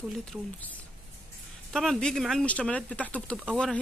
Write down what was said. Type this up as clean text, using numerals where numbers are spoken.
ولتر ونص. طبعا بيجي معاه المشتملات بتاعته بتبقى ورا.